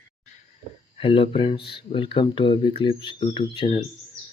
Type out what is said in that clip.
Hello friends, welcome to Abhi Clips YouTube channel.